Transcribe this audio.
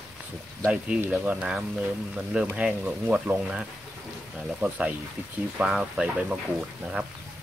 สุกได้ที่แล้วก็น้ำเริ่มมันเริ่มแห้งงวดลงนะ แล้วก็ใส่พริกชี้ฟ้าใส่ใบมะกรูดนะครับ